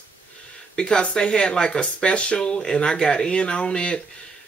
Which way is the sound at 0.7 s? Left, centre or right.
Left.